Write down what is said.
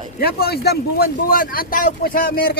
Yan po ang isdang buwan-buwan. Ang tawag po sa Amerika.